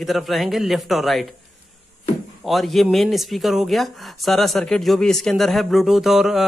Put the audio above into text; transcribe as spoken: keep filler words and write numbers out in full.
की तरफ रहेंगे, लेफ्ट और राइट। और ये मेन स्पीकर हो गया। सारा सर्किट जो भी इसके अंदर है, ब्लूटूथ और।